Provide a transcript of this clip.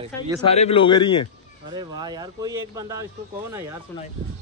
ये सारे ब्लॉगर ही हैं। अरे वाह यार, कोई एक बंदा इसको कौन है यार सुनाए।